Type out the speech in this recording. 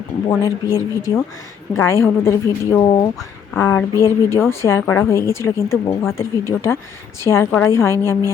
বোনের বিয়ের ভিডিও, গায়ে হলুদের ভিডিও আর বিয়ের ভিডিও শেয়ার করা হয়ে গেছিলো, কিন্তু বউ ভাতের ভিডিওটা শেয়ার করাই হয়নি আমি।